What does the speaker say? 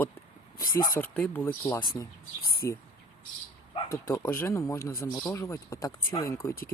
От всі сорти були класні. Всі. Тобто ожину можна заморожувати отак ціленькою, тільки.